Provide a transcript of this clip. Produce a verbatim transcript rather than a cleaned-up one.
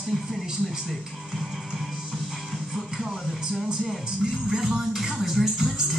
Finish lipstick. For color that turns heads. New Revlon Color Burst Lipstick.